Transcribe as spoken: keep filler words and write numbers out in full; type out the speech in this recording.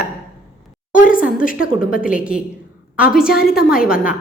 ഒരു സന്തുഷ്ട കുടുംബത്തിലേക്ക് അവിചാരിതമായി വന്ന.